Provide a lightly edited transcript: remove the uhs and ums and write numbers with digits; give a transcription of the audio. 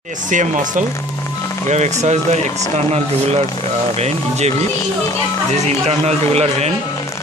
SCM muscle. We have excised the external jugular vein, EJV. This is internal jugular vein.